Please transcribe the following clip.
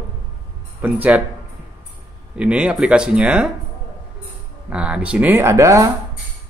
Pencet ini aplikasinya. Nah, di sini ada.